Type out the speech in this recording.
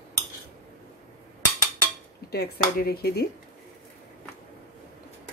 এটা এক সাইডে রেখে দিই।